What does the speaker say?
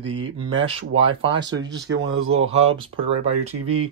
The mesh Wi-Fi, so you just get one of those little hubs, put it right by your TV.